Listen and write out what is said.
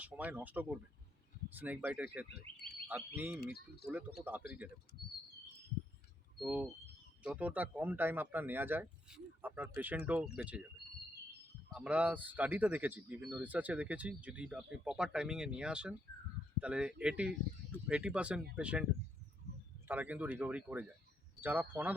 সময় নষ্ট করবেন স্নেক বাইটের ক্ষেত্রে, আপনি মৃত্যুর কোলে তত তাড়াতাড়ি যেতে পারবেন। তো যতটা কম টাইম আপনার নেওয়া যায়, আপনার পেশেন্টও বেঁচে যাবে। আমরা স্টাডিতে দেখেছি, বিভিন্ন রিসার্চে দেখেছি, যদি আপনি প্রপার টাইমিংয়ে নিয়ে আসেন তাহলে 80 to 80% patient তারা কিন্তু রিকভারি করে যায়। যারা ফনা।